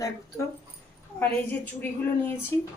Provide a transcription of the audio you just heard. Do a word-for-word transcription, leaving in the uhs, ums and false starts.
দেখো তো। আর এই যে চুড়িগুলো নিয়েছি।